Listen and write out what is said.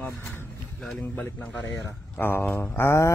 Galing balik ng karera. Oo.